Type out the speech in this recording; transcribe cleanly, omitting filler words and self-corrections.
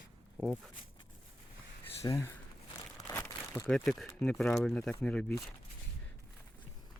Оп. Все. Пакетик неправильно, так не робіть.